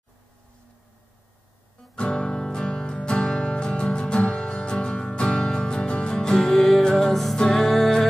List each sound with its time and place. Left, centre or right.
2.0 s music: centre
6.4 s music: centre